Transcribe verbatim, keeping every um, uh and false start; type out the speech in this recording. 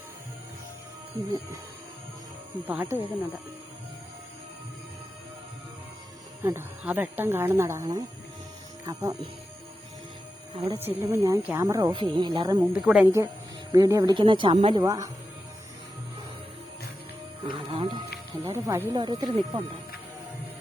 ഇനി പാട്ട് കേൾക്കുന്നുണ്ട്. കണ്ടോ, ആ വെട്ടം കാണുന്നിടാണ്. അപ്പം അവിടെ ചെല്ലുമ്പോൾ ഞാൻ ക്യാമറ ഓഫ് ചെയ്യും. എല്ലാവരുടെയും മുമ്പിൽ കൂടെ എനിക്ക് വീഡിയോ പിടിക്കുന്ന ചമ്മലുവാ. അതുകൊണ്ട് എല്ലാവരും വഴിയിൽ ഓരോരുത്തർ നിൽപ്പുണ്ട്.